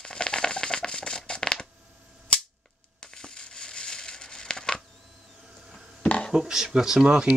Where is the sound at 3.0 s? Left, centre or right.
Centre.